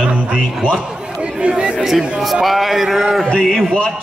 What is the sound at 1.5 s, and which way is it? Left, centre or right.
Speech, right.